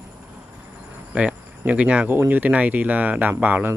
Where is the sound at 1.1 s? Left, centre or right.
Right.